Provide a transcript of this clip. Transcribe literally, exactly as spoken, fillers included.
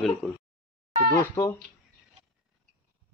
बिल्कुल। तो दोस्तों।